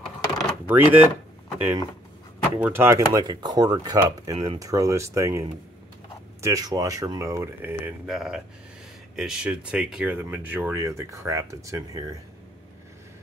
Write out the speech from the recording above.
Breathe it, and we're talking like a quarter cup, and then throw this thing in dishwasher mode, and it should take care of the majority of the crap that's in here.